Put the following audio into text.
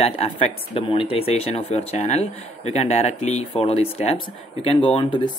That affects the monetization of your channel. You can directly follow these steps. You can go on to this.